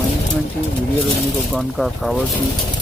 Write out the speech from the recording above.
మంచి మంచి వీడియోలు మీకు కనుక కావాల్సి.